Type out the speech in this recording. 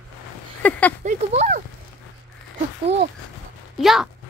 이거 봐. 오, 야!